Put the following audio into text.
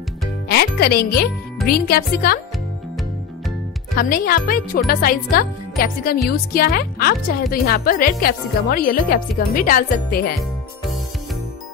Add करेंगे green capsicum. हमने यहाँ पर एक छोटा साइज का कैप्सिकम यूज किया है। आप चाहे तो यहाँ पर रेड कैप्सिकम और येलो कैप्सिकम भी डाल सकते हैं।